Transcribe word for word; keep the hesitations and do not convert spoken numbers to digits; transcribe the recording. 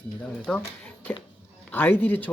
그래서 아이들이.